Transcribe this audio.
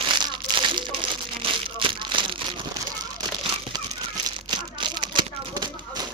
ถ้าปล่อยที่ตกลงในกรงนั้นแล้วก็ ถ้าเดาว่าพวกเจ้าคงจะต้องเอาชนะ